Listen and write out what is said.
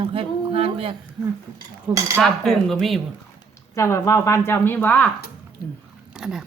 เฮ็ดงานเวียก ตามกุ้งก็มีพุ่น เจ้าแบบว่าบ้านเจ้ามีบ่ อันน่ะ